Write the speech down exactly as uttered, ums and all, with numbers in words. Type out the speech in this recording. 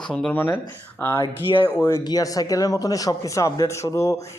সুন্দর মানের। আর গিয়ার, ওই গিয়ার সাইকেলের মতনই সব কিছু আপডেট, শুধু।